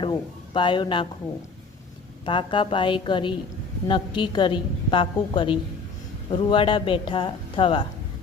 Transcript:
પાયો નાખવો. પાકા પાયે કરી, નક્કી કરી, પાકું કરી. રૂંવાડા બેઠા થવા.